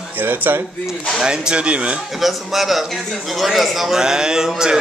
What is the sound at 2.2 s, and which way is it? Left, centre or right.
A man's voice, centre.